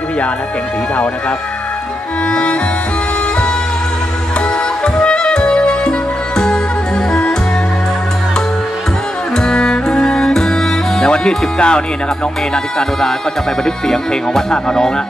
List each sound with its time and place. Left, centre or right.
4.8 s music: centre
9.4 s music: centre
13.7 s speech: centre